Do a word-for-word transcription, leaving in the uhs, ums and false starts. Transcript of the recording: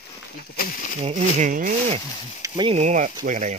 อือหือ ไม่ยิ่งหนูมาไว้กันได้